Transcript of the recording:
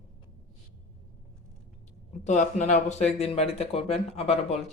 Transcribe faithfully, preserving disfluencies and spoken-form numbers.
তো আপনারা অবশ্যই একদিন বাড়িতে করবেন, আবারও বলছি।